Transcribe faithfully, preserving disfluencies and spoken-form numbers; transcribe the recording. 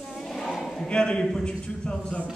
Together, you put your two thumbs up.